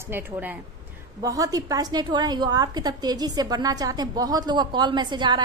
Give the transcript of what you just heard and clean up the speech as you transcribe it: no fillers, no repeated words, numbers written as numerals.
हो रहे हैं, बहुत ही पैशनेट हो रहे हैं, वो आपकी तरफ तेजी से बढ़ना चाहते हैं। बहुत लोगों का कॉल मैसेज आ रहा है।